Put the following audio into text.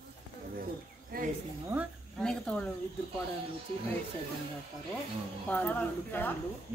వేసినాము. మిగతా వాళ్ళు ఇద్దరు కోడళ్ళు వచ్చి బయట సేద్యం చేస్తారు. పాలు గీలు క్యాన్లు.